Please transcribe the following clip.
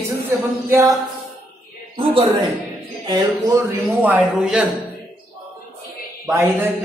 से अपन क्या प्रूव कर रहे हैं? Alcohol remove hydrogen by the.